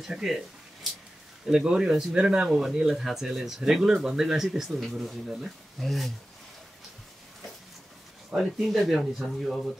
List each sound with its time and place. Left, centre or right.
0.0 s speech: centre
1.4 s speech: centre
5.8 s speech: centre
8.4 s speech: centre